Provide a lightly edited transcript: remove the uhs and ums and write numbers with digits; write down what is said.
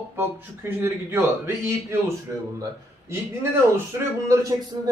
Bak şu köşeleri gidiyorlar ve iğ ipliği oluşturuyor bunlar. İğ ipliği neden oluşturuyor? Bunları çeksin.